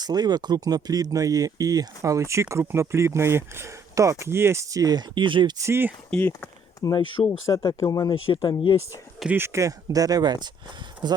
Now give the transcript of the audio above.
Сливи крупноплідної і аличі крупноплідної. Так, є і живці, і знайшов все-таки у мене ще там є трішки деревець.